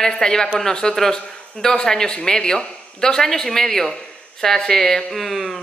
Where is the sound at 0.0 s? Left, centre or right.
Centre.